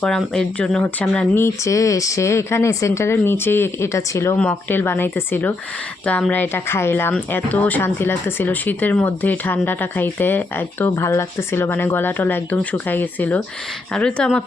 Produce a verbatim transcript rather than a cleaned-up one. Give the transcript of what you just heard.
এর জন্য হচ্ছে আমরা নিচে এসে, এখানে সেন্টারের নিচেই এটা ছিল, মকটেল বানাইতেছিল, তো আমরা এটা খাইলাম। এত শান্তি লাগতেছিল শীতের মধ্যে ঠান্ডাটা খাইতে, এত ভাল লাগতেছিল, মানে গলা টলা একদম শুকাই গেছিলো। আর ওই তো আমার।